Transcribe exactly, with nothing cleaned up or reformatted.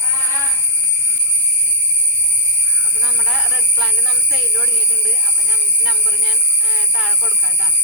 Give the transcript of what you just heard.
അപ്പൊ നമ്മുടെ red plant നമ്മൾ സെയിൽ തുടങ്ങിയിട്ടുണ്ട്. അപ്പൊ നമ്പർ ഞാൻ താഴെ കൊടുക്കാം കേട്ടോ.